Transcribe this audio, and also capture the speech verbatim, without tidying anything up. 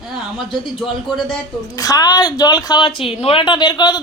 হ্যাঁ, আমার যদি জল করে দেয় তরমুজ। খা, জল খাওয়াচ্ছি, নোড়াটা বের করো তো।